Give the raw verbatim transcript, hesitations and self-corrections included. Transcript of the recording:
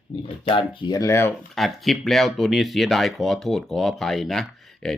นี่อาจารย์เขียนแล้วอัดคลิปแล้วตัวนี้เสียดายขอโทษขออภัยนะ